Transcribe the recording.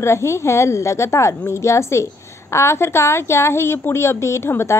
रहे हैं लगातार मीडिया से। आखिरकार क्या है ये पूरी अपडेट हम बताएं।